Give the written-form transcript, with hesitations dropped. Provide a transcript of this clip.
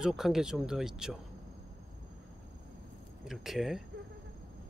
부족한 게 좀 더 있죠. 이렇게.